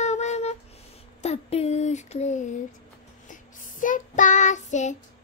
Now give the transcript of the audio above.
The Blue's Clues. Step by step.